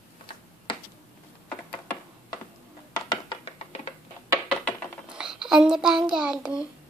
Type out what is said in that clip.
Anne, ben geldim.